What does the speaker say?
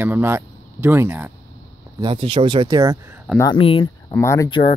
I'm not doing that. That just shows right there. I'm not mean. I'm not a jerk.